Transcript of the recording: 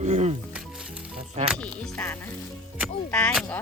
วิถีอีสานนะ ตาอย่างก็